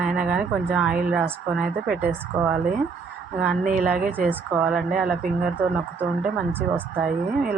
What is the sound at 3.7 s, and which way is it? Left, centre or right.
Speech, centre.